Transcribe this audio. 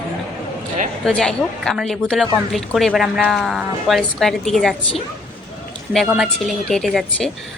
না। তো যাই হোক, আমরা লেবুতলা কমপ্লিট করে এবার আমরা কলেজ স্কোয়ারের দিকে যাচ্ছি। দেখো আমার ছেলে হেঁটে হেঁটে যাচ্ছে।